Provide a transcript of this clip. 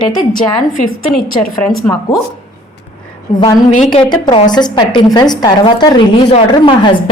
అయితే Jan 5th ఇచ్చారు friends మాకు. 1 వీక్ అయితే ప్రాసెస్ పట్టింది ఫ్రెండ్స్. తర్వాత రిలీజ్ ఆర్డర్ మా హస్బెండ్.